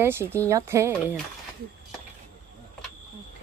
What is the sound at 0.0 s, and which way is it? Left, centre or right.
Speech, centre.